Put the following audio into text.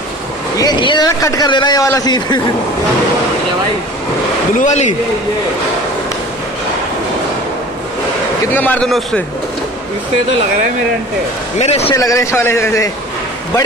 ये जरा कट कर देना ये वाला सीन। भाई ब्लू वाली कितने मार देना उससे? इससे तो लग रहा है मेरे अंटे, मेरे इससे लग रहे हैं इस वाले से। बड़े।